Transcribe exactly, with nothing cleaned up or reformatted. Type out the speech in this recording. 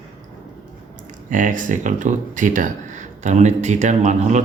X equal to theta, তার মানে থিটার মান হলো।